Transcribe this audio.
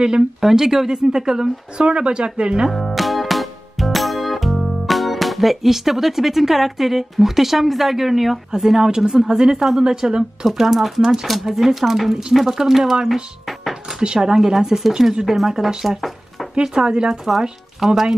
Önce gövdesini takalım. Sonra bacaklarını. Ve işte bu da Tibet'in karakteri. Muhteşem güzel görünüyor. Hazine avcımızın hazine sandığını açalım. Toprağın altından çıkan hazine sandığının içine bakalım ne varmış. Dışarıdan gelen sesler için özür dilerim arkadaşlar. Bir tadilat var. Ama ben yine